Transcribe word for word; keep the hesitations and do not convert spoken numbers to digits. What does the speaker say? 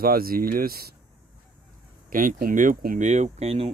Vasilhas. Quem comeu, comeu. Quem não,